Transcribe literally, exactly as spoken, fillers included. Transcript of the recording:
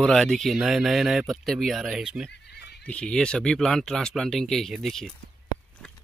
हो रहा है। देखिए नए नए नए पत्ते भी आ रहे हैं इसमें। देखिए ये सभी प्लांट ट्रांसप्लांटिंग के ही है। देखिए।